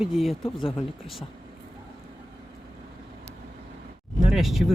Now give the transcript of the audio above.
Є, то взагалі краса. Нарешті.